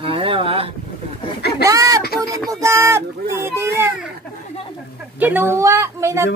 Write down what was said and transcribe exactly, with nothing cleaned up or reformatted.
Ayaw ah. Gab! Kunin mo, Gab! Hindi yan. Kinuha. May na.